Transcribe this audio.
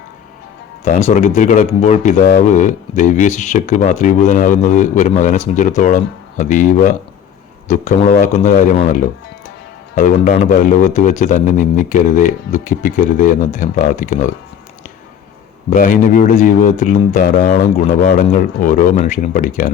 താൻ സ്വർഗത്തിൽ കിടക്കുമ്പോൾ പിതാവ് ദൈവിക ശിക്ഷയ്ക്ക് പാത്രീഭൂതനാകുന്നത് ഒരു മകനെ സംബന്ധിച്ചിടത്തോളം അതീവ ദുഃഖമുളവാക്കുന്ന കാര്യമാണല്ലോ. അതുകൊണ്ടാണ് പരലോകത്ത് വെച്ച് തന്നെ നിന്ദിക്കരുതേ, ദുഃഖിപ്പിക്കരുതേ എന്ന് അദ്ദേഹം പ്രാർത്ഥിക്കുന്നത്. ഇബ്രാഹിം നബിയുടെ ജീവിതത്തിൽ നിന്ന് ധാരാളം ഗുണപാഠങ്ങൾ ഓരോ മനുഷ്യനും പഠിക്കാനുണ്ട്.